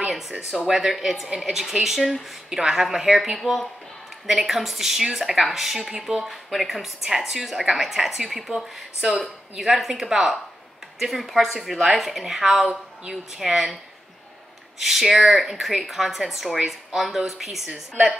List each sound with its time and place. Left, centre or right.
0.7 s a woman's voice: centre
14.8 s a woman's voice: centre